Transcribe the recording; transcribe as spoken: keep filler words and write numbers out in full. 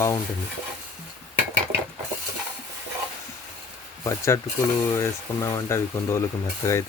బాగుంటుంది. పచ్చి అటుకులు వేసుకున్నామంటే అవి కొన్ని రోజులకు మెత్తగా.